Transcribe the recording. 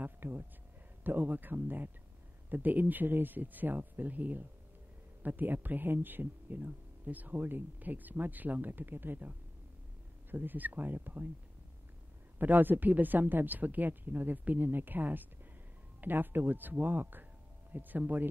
Afterwards, to overcome that, that the injuries itself will heal, but the apprehension, this holding takes much longer to get rid of. So this is quite a point. But also people sometimes forget, they've been in a cast and afterwards walk. Had somebody